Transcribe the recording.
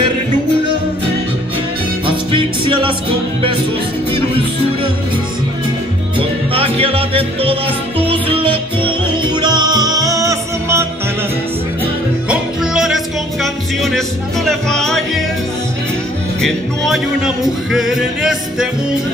Ternura, asfíxialas con besos y dulzuras, contágialas de todas tus locuras, mátalas con flores, con canciones, no le falles, que no hay una mujer en este mundo.